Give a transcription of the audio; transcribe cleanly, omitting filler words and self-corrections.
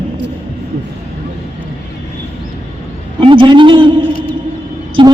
আমি জানি না।